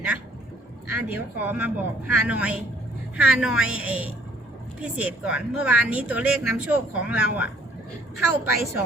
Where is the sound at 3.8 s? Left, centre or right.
Right.